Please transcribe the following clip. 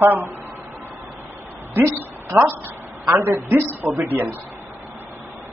From distrust and disobedience.